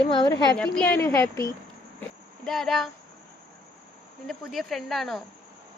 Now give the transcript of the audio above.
അവർ happy, ഞാനും happy. ഇതാരാ? നിന്റെ പുതിയ ഫ്രണ്ടാണോ?